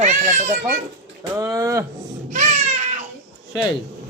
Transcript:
সালাদটা দেখাও। সেই।